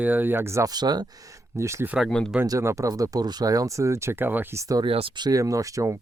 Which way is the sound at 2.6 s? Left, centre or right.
Right.